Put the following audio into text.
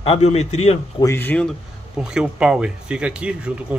A biometria, corrigindo, porque o power fica aqui junto com o